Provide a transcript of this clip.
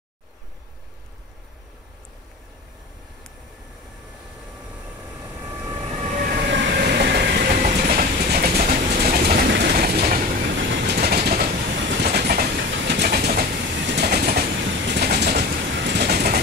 (no speech)